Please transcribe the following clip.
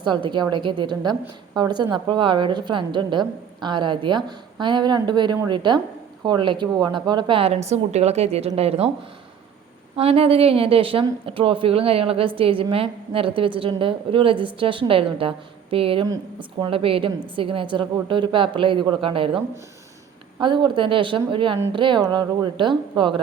സ്ഥലത്തേക്ക് അവിടേക്ക് എത്തിയിട്ടുണ്ട്. അപ്പോൾ അവിടെ ചെന്നപ്പോൾ വാവയുടെ ഒരു ഫ്രണ്ട് ഉണ്ട്, ആരാധ്യ. അങ്ങനെ അവർ രണ്ടുപേരും കൂടിയിട്ട് ഹോളിലേക്ക് പോവുകയാണ്. അപ്പോൾ അവിടെ പാരൻസും കുട്ടികളൊക്കെ എത്തിയിട്ടുണ്ടായിരുന്നു. അങ്ങനെ അത് കഴിഞ്ഞതിന് ശേഷം ട്രോഫികളും കാര്യങ്ങളൊക്കെ സ്റ്റേജിന്മേൽ നിരത്തി വെച്ചിട്ടുണ്ട്. ഒരു രജിസ്ട്രേഷൻ ഉണ്ടായിരുന്നു കേട്ടോ. പേരും സ്കൂളിന്റെ പേരും സിഗ്നേച്ചറൊക്കെ ഇട്ട് ഒരു പേപ്പറിൽ എഴുതി കൊടുക്കാണ്ടായിരുന്നു. അത് കൊടുത്തതിന് ശേഷം ഒരു 2:30 കൂടിയിട്ട് പ്രോഗ്രാം.